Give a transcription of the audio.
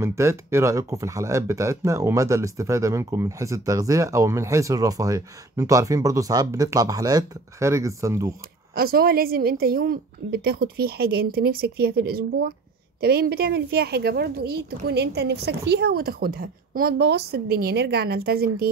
الكومنتات إيه رأيكم في الحلقات بتاعتنا ومدى الاستفادة منكم من حيث التغذية أو من حيث الرفاهية. انتوا عارفين برضو ساعات بنطلع بحلقات خارج الصندوق. أصل هو لازم انت يوم بتاخد فيه حاجة انت نفسك فيها في الأسبوع، تمام، بتعمل فيها حاجة برضو إيه تكون انت نفسك فيها وتاخدها وما تبوظش الدنيا، نرجع نلتزم تاني.